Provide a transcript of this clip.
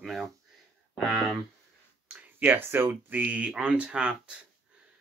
Now. Yeah, so the Untappd.